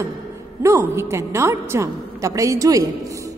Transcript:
No, he can not jump. તો આપણે એ જોઈએ.